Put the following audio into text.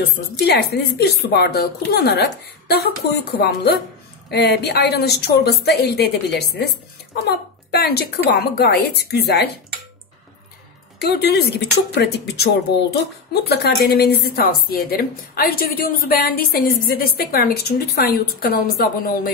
Dilerseniz bir su bardağı kullanarak daha koyu kıvamlı bir ayran aşı çorbası da elde edebilirsiniz. Ama bence kıvamı gayet güzel. Gördüğünüz gibi çok pratik bir çorba oldu. Mutlaka denemenizi tavsiye ederim. Ayrıca videomuzu beğendiyseniz bize destek vermek için lütfen YouTube kanalımıza abone olmayı